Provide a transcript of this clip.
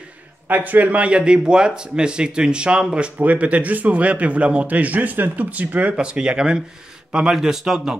Actuellement, il y a des boîtes, mais c'est une chambre. Je pourrais peut-être juste ouvrir et vous la montrer juste un tout petit peu parce qu'il y a quand même pas mal de stock. Donc,